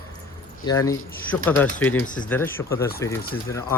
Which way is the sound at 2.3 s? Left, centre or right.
Centre.